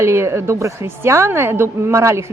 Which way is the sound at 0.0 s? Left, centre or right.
Right.